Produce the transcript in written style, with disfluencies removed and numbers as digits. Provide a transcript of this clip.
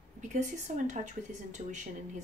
Because he's so in touch with his intuition and his